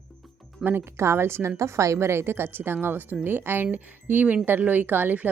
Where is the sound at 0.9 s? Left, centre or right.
Right.